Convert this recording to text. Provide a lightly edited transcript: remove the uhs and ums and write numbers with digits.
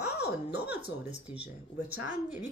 O, novac ovde stiže. Uvećanje, vi.